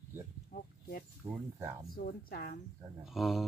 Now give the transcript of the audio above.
7 67 03 03 เท่านั้น อ๋อ